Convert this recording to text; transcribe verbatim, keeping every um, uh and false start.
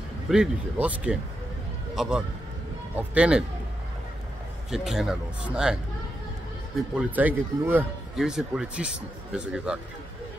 Friedliche losgehen. Aber auf denen geht keiner los. Nein, die Polizei geht nur, gewisse Polizisten, besser gesagt.